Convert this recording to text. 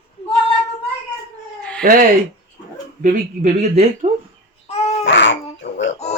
এই বেবিকে দে একটু।